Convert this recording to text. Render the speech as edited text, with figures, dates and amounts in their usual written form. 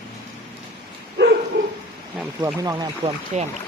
น้ำท่วมพี่น้อง น้ำท่วมแค้น